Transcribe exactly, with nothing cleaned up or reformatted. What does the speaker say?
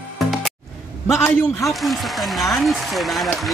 Maayong hapon sa tanan. So naa.